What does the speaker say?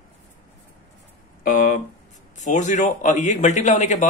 40, और ये मल्टीप्लाई होने के बाद।